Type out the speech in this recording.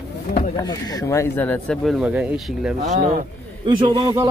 Shuma izolyatsiya bo'lmagan eshiklar uchun. O'sha odam.